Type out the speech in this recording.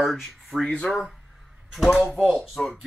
Large freezer, 12 volts, so it